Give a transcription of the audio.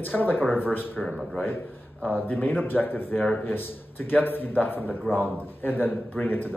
It's kind of like a reverse pyramid, right? The main objective there is to get feedback from the ground and then bring it to the